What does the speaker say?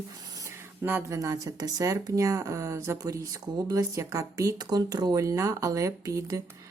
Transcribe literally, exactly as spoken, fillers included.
На дванадцяте серпня е, Запорізьку область, яка підконтрольна, але під.